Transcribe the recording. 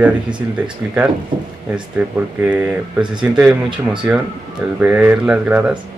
Difícil de explicar, porque pues se siente mucha emoción el ver las gradas.